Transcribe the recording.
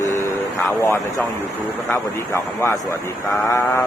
ถาวรในช่อง YouTube นะครับ วันนี้กล่าวคำว่าสวัสดีครับ